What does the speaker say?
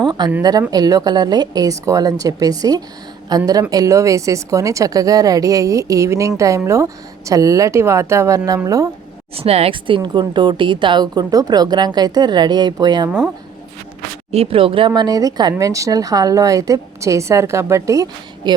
అందరం ఎల్లో కలర్లే వేసుకోవాలని చెప్పేసి అందరం ఎల్లో వేసేసుకొని చక్కగా రెడీ అయ్యి ఈవినింగ్ టైంలో చల్లటి వాతావరణంలో స్నాక్స్ తినుకుంటూ టీ తాగుకుంటూ ప్రోగ్రాంకి అయితే రెడీ అయిపోయాము. ఈ ప్రోగ్రామ్ అనేది కన్వెన్షనల్ హాల్లో అయితే చేశారు కాబట్టి.